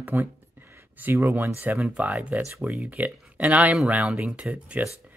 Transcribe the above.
0.0175, that's where you get. And I am rounding to just